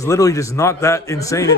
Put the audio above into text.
It's literally just not that insane.